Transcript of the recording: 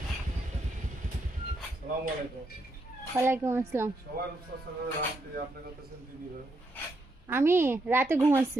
আসসালামু আলাইকুম। ওয়ালাইকুম আসসালাম। সবাই রূপচর্চা করে রাত্রে, আপনি করতেছেন দিনই। আমি রাতে ঘুমাচ্ছি।